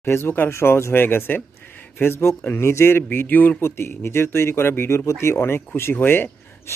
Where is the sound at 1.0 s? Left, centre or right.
Left.